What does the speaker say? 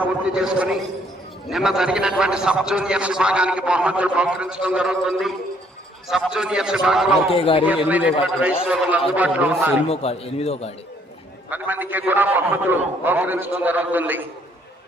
పూర్తి చేసుకుని నిన్న జరిగినటువంటి సబ్ జూనియర్స్ విభాగానికి బహుమతులు బహుకరించడం జరుగుతుంది. సబ్ జూనియర్స్ విభాగంలో ఆర్కే గారి ఎనిమిదో కాడి. రైతు సోదరులు అందుబాటులో ఉన్నారు. ఎనిమిదో కాడి. 10 మందికి కూడా బహుమతులు బహుకరించడం జరుగుతుంది.